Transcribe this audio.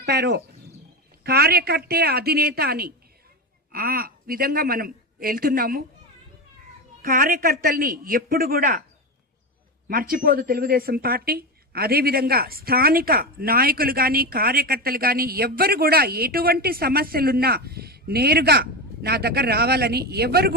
చెప్పారో కార్యకర్తే అధినేత అని, ఆ విధంగా మనం వెళ్తున్నాము. కార్యకర్తల్ని ఎప్పుడు కూడా మర్చిపోదు తెలుగుదేశం పార్టీ. అదేవిధంగా స్థానిక నాయకులు కానీ కార్యకర్తలు కానీ ఎవ్వరు కూడా ఎటువంటి సమస్యలున్నా నేరుగా నా దగ్గర రావాలని ఎవరు.